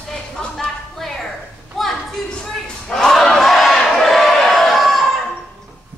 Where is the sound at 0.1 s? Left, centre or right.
Centre.